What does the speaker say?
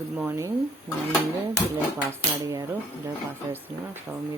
Good morning. Morning పిల్లలు pasta అడిగారు. పిల్లలు పాస్తా చేస్తున్నా. స్టవ్ మీద.